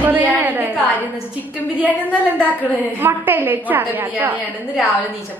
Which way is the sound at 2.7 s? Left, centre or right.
Left.